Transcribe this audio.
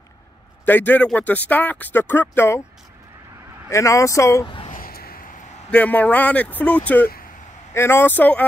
They did it with the stocks, the crypto, and also the moronic fluted, and also